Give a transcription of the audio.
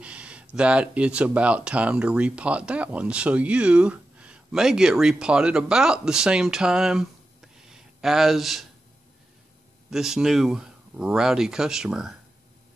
that it's about time to repot that one. So you may get repotted about the same time as this new rowdy customer.